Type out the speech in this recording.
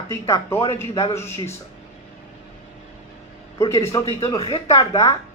Atentatória à dignidade da justiça. Porque eles estão tentando retardar